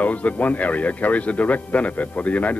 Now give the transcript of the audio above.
Knows that one area carries a direct benefit for the United